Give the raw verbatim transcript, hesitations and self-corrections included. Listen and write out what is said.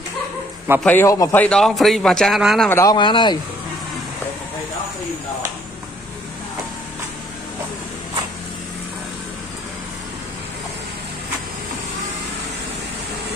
ម្ភៃហូបម្ភៃដង free មួយចានបានណាម្ដងបានហើយ។ ម្ភៃដង free ម្ដង។